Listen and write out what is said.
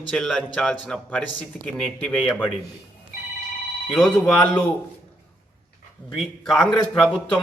చెల్లించాల్సిన పరిస్థితికి నెట్టివేయబడింది. ఈరోజు వాళ్ళు కాంగ్రెస్ ప్రభుత్వం.